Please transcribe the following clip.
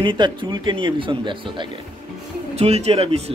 তিনি তার চুলকে নিয়ে ভীষণ ব্যস্ত থাকে, চুলচেরা বিশ্লেষণ।